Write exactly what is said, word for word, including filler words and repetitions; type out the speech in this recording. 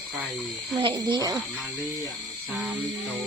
ไก่ ไม่เลี้ยง มาเลี้ยงสามโต